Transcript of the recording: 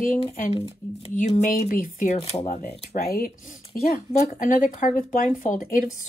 And you may be fearful of it, right? Yeah, look, another card with blindfold, Eight of